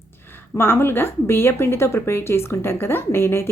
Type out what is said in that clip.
మామూలుగా బియ్య పిండితో ప్రిపేర్ చేసుకుంటాం కదా, నేనైతే.